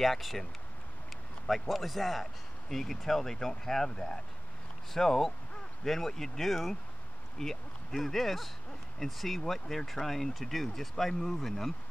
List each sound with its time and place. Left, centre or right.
0.0 s speech: centre
1.5 s speech: centre